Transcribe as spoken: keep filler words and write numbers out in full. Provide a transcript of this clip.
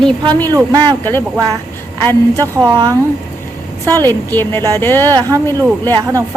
นี่พ่อมีลูกมากก็เลยบอกว่า อันเจ้าของ เศร้าเล่นเกมในลอเด้อเฮามีลูกแล้วเฮาต้อง